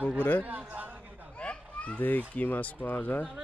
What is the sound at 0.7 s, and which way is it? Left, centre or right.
Speech, right.